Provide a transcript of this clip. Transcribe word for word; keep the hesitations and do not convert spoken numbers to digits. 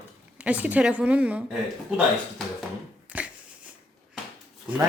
Eski telefonun mu? Evet, bu da eski telefonum. Bunlar